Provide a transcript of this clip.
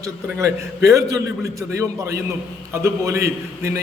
നക്ഷത്രങ്ങളെ പേർ ചൊല്ലി വിളിച്ച ദൈവം പറയുന്നു, അതുപോലെ നിന്നെ.